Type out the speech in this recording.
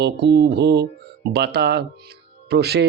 কুভ বাতা।